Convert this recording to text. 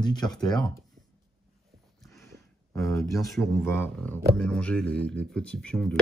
Carter. Bien sûr, on va remélanger les petits pions de